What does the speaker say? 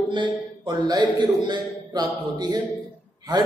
में और लाइट के रूप में प्राप्त होती है।